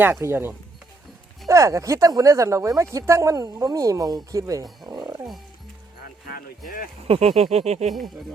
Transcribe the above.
ยากทีเดียวนี่ เออก็คิดทั้งผู้ในสันดอกเว้ยมาคิดทั้งมันบ่มีหม่องคิดเว้ยโอ้ย ทานทานหน่อยเจ้